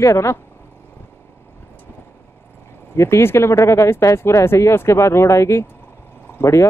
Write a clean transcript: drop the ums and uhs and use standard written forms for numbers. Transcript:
लिया था ना। ये 30 किलोमीटर का गाइस पैच पूरा ऐसे ही है, उसके बाद रोड आएगी बढ़िया।